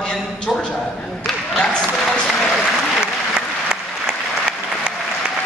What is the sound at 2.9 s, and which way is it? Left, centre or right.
Applause, centre.